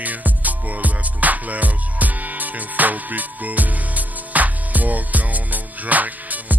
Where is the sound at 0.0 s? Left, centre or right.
Right.